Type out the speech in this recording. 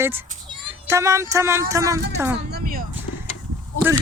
Evet. Tamam. Dur.